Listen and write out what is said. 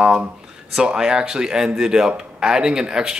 So I actually ended up adding an extra